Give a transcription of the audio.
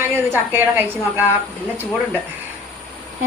ഞാനൊന്ന് ചക്കയുടെ കഴിച്ച് നോക്കാം. നല്ല ചൂടുണ്ട്.